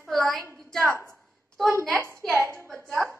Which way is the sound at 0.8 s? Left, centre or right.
Right.